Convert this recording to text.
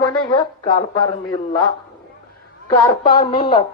ಕೊನೆಗೆ ಕಾರ್ಪಾರ್ಮ್ ಇಲ್ಲ, ಕಾರ್ಪಾರ್ಮ್ ಇಲ್ಲ.